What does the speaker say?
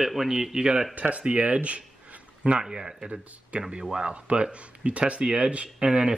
When you gotta test the edge, not yet, it's gonna be a while, but you test the edge, and then